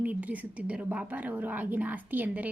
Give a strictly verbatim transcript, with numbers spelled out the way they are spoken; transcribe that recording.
ನಿದ್ರಿಸುತ್ತಿದ್ದರು. ಬಾಬಾರವರ ಆಗಿನ ಆಸ್ತಿ ಎಂದರೆ.